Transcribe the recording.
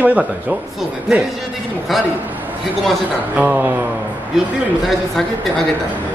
番良かったんでしょ。そうですね。体重的にもかなりへこましてたんで、予定よりも体重下げて上げたんで。